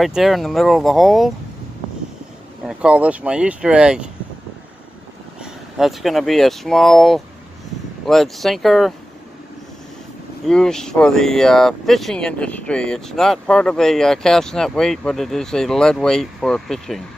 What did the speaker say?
Right there in the middle of the hole. I'm going to call this my Easter egg. That's going to be a small lead sinker used for the fishing industry. It's not part of a cast net weight, but it is a lead weight for fishing.